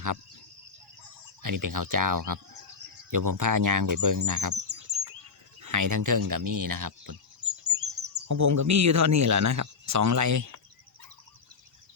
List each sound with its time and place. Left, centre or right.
1.4 s speech: right